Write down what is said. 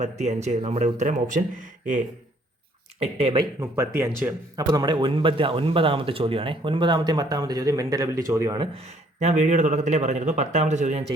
35. നമ്മുടെ ഉത്തരം option A 8/35. അപ്പോൾ നമ്മുടെ ഒൻപതാമത്തെ ചോദ്യമാണ്. ഒൻപതാമത്തെ 10-ാമത്തെ ചോദ്യം മെന്റൽ എബിലിറ്റി ചോദ്യമാണ്. ഞാൻ വീഡിയോയുടെ തുടക്കത്തിലേ പറഞ്ഞിരുന്നു 10-ാമത്തെ ചോദ്യം ഞാൻ.